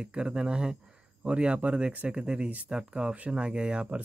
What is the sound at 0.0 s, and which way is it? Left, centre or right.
Speech, centre.